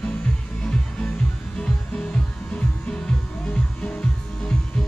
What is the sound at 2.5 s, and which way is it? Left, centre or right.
Music, left.